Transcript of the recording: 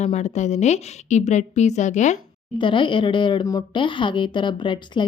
ಮಾಡ್ತಾಯಿದ್ದೀನಿ. ಈ ಬ್ರೆಡ್ ಪಿಜ್ಜಾಗೆ ಈ ಥರ ಎರಡೆರಡು ಮೊಟ್ಟೆ ಹಾಗೆ ಈ ಥರ ಬ್ರೆಡ್ ಸ್ಲೈಸ್.